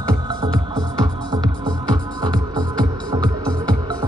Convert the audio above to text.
(no speech)